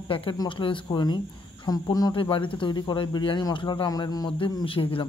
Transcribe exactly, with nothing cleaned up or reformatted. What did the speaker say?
Packet মশলা use করিনি, সম্পূর্ণটাই বাড়িতে তৈরি করা বিরিয়ানি মশলাটা আমরা এর মধ্যে মিশিয়ে দিলাম।